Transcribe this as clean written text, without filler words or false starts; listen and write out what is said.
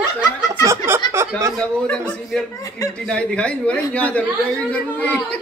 चांद Navodaya senior kitty नहीं दिखाई जो है यहाँ जरूर।